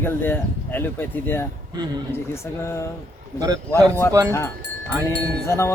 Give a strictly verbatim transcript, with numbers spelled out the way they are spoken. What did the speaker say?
द्या, ॲलोपॅथी द्या, हम्म, हम्म. म्हणजे हे सगळं म्हणजे परत खर्च पण वारंवार- हा. आणि जनावर.